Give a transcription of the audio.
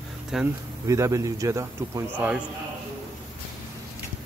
10 VW Jetta 2.5.